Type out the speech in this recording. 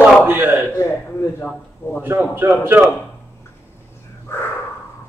Off the edge. Okay, I'm gonna jump. Hold on. Jump, jump, jump.